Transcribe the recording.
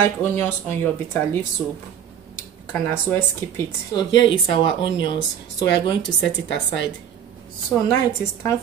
Like onions on your bitterleaf soup, you can as well skip it. So here is our onions. So we are going to set it aside. So now it is time